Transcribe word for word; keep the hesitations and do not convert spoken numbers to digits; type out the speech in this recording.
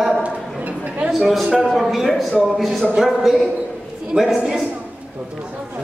So start from here. So this is a birthday. When is this?